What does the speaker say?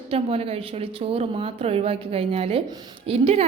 ഇഷ്ടം പോലെ കഴിച്ചോളി. ചോറ് മാത്രം ഒഴിവാക്കി കഴിഞ്ഞാൽ എന്റെ ഒരു